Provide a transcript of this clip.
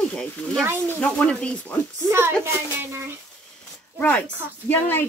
Gave you, yes. Not one of these ones. No. Right, young lady.